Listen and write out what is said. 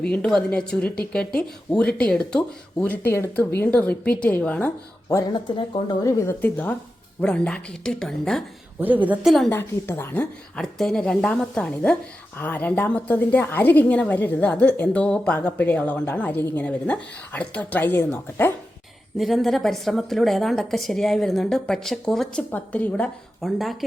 വീണ്ടും അതിനെ ചുരുട്ടിക്കെട്ടി ഉരുട്ടിയെടുത്തു. ഉരുട്ടിയെടുത്ത് വീണ്ടും റിപ്പീറ്റ് ചെയ്യുവാണ്. ഒരെണ്ണത്തിനെ കൊണ്ട് ഒരു വിധത്തിൽ ഇതാ ഇവിടെ ഉണ്ടാക്കിയിട്ടിട്ടുണ്ട്. ഒരു വിധത്തിലുണ്ടാക്കിയിട്ടതാണ്. അടുത്തതിന് രണ്ടാമത്താണിത്. ആ രണ്ടാമത്തതിന്റെ അരികിങ്ങനെ വരരുത്, അത് എന്തോ പാകപ്പിഴയുള്ളതുകൊണ്ടാണ് അരികിങ്ങനെ വരുന്നത്. അടുത്ത ട്രൈ ചെയ്ത് നോക്കട്ടെ. നിരന്തര പരിശ്രമത്തിലൂടെ ഏതാണ്ടൊക്കെ ശരിയായി വരുന്നുണ്ട്. പക്ഷെ കുറച്ച് പത്തിരി ഇവിടെ ഉണ്ടാക്കി.